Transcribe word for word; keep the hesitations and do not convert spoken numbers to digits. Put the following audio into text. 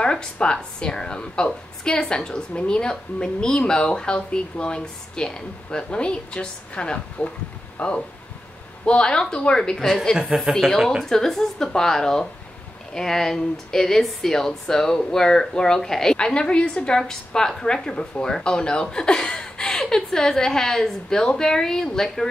Dark Spot Serum. Oh, Skin Essentials, Manino, Manimo Healthy Glowing Skin. But let me just kind of, oh, oh. Well, I don't have to worry because it's sealed. So this is the bottle, and it is sealed, so we're, we're okay. I've never used a dark spot corrector before. Oh no. It says it has bilberry, licorice,